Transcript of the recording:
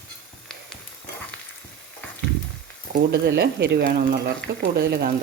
കൂടുതൽ എരിവ് വേണമെന്നുള്ളവർക്ക് കൂടുതൽ കാന്താരി.